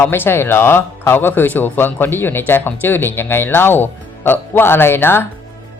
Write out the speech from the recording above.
ไม่ใช่เหรอ เขาก็คือฉู่เฟิงคนที่อยู่ในใจของจื้อหลินยังไงเล่า เออว่าอะไรนะ